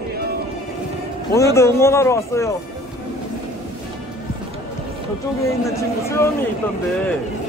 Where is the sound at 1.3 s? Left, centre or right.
Centre.